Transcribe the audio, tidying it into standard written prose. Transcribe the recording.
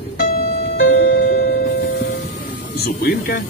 Зупинка.